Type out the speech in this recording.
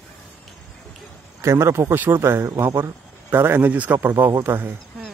Camera focus छोड़ता है वहाँ पर पैरा एनर्जीज का प्रभाव होता है।